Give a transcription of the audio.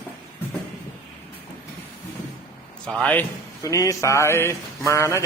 สายตัวนี้สายมาน่าจะ